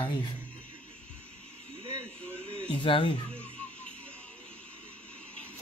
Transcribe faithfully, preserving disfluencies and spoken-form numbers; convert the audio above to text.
Arrivent. Ils arrivent.